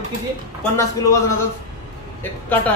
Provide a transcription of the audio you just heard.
किती 50 किलो वजनाचाच एक काटा.